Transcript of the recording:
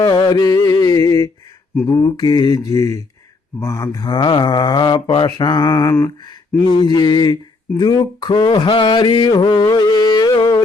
রে, বুকে যে বাঁধা পাষাণ, নিজে দুঃখ হারি হয়ে।